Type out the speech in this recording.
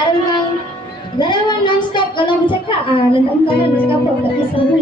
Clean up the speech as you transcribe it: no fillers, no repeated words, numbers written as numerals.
Lara memang non-stop kalau bercakap, ah, lantak muka kan nak cakap apa, aku tak kisah pun.